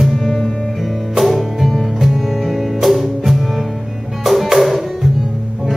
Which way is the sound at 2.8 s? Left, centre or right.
Centre.